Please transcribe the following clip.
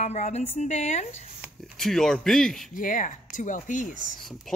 Tom Robinson Band. TRB. Yeah, 2 LPs. Some